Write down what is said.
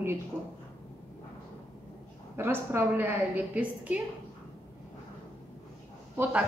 Улитку. Расправляю лепестки. Вот так.